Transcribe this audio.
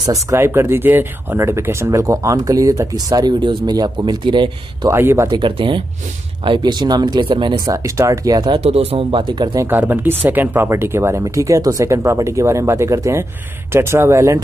Subscribe कर दीजिए और नोटिफिकेशन बेल को ऑन कर लीजिए ताकि सारी वीडियोस मेरी आपको मिलती रहे। तो आइए बातें करते हैं। IUPAC nomenclature मैंने स्टार्ट किया था, तो दोस्तों बातें करते हैं कार्बन की सेकंड प्रॉपर्टी के बारे में, ठीक है। तो सेकंड प्रॉपर्टी के बारे में बातें करते हैं, टेट्रावैलेंट।